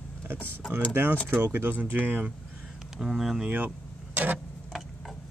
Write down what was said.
That's on the downstroke, it doesn't jam. Only on the up.